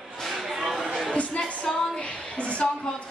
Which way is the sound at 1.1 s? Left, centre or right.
Left.